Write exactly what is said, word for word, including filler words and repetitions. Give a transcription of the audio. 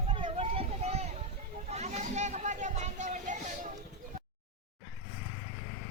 ఎవరు చేస్తాడే? చేయకపోతే.